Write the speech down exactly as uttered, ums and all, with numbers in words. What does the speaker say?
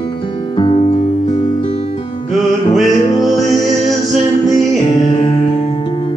Goodwill is in the air.